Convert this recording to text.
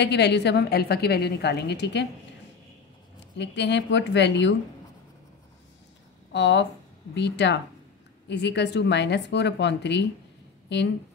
की वैल्यू से अब हम अल्फ़ा की वैल्यू निकालेंगे, ठीक है। लिखते हैं put value of beta is equals to -4/3 in।